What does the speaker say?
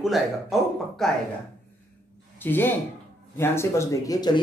बिल्कुल आएगा और पक्का आएगा। चीजें ध्यान से बस देखिए। चलिए।